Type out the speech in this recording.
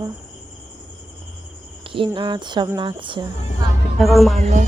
কি নাচ সব নাচছে। এখন মান্দায়।